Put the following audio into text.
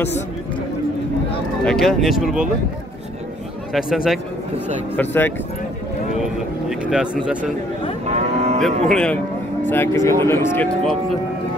Aka, nechi pul bo'ldi? 88 48 bo'ldi. Ikkitasini 80 deb uni ham 8 ga tilimiz ketib qolibdi.